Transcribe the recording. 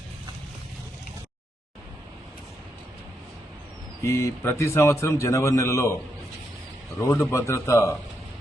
ఈ ప్రతి సంవత్సరం జనవరి నెలలో రోడ్డు భద్రత.